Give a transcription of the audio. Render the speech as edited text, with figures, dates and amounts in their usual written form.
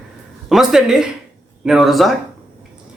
నమస్తే అండి, నేను రజాక్.